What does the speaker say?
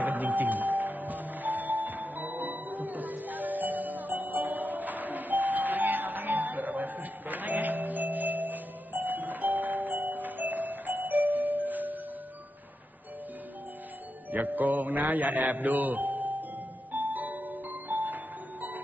กันจริงๆ อย่าโกงนะอย่าแอบดู